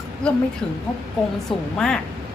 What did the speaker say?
เอื้อมไม่ถึงเพราะกรงมันสูงมาก